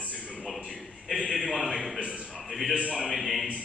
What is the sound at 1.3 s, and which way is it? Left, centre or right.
Speech, centre.